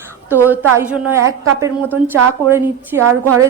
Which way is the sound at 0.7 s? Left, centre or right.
Centre.